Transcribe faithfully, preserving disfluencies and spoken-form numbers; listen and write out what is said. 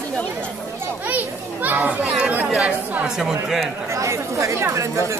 Ah, ma siamo in trenta. Eh, scusa, che differenza c'è?